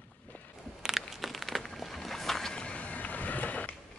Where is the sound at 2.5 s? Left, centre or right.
Left.